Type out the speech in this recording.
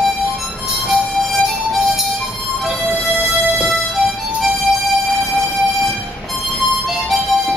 (no speech)